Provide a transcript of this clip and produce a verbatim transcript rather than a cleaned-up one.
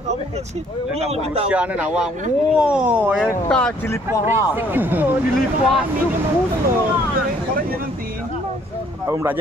Manusia ni nawang. Wow, eta cili paha. Cili paha. Om Raja.